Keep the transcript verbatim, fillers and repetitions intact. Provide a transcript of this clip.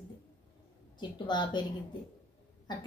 చెట్టు బాగా పెరిగిద్ది. అట్లా.